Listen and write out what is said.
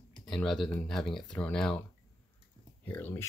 And rather than having it thrown out, here, let me